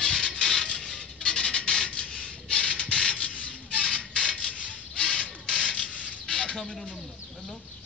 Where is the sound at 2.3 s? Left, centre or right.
Left.